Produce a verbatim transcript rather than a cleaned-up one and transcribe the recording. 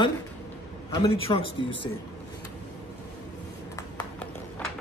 How many trunks do you see?